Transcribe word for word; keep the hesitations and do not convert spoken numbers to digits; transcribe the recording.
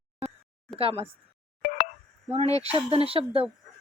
काम असतं. म्हणून एक शब्द न शब्द.